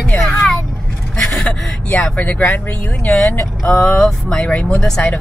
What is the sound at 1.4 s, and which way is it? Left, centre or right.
Speech, centre.